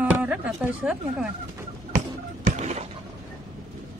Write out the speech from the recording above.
Rất là tơi xốp nha các bạn.